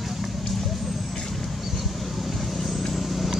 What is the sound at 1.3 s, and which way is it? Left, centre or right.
Vehicle, centre.